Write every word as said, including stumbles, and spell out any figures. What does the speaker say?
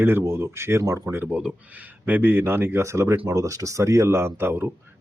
ಹೇಳಿರ್ಬೋದು, share ಮಾಡ್ಕೊಂಡಿರ್ಬೋದು. May be ನಾನೀಗ celebrate ಮಾಡೋದಷ್ಟು ಸರಿಯಲ್ಲ ಅಂತ ಅವರು.